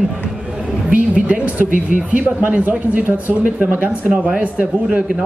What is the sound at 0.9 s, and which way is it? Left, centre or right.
A man's voice, right.